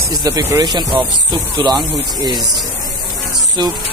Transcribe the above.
Is the preparation of soup tulang, which is soup